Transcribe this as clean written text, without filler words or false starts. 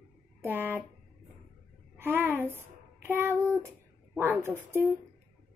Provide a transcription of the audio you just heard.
that has traveled 150.